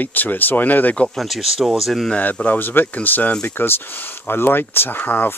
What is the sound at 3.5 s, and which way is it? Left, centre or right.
Speech, left.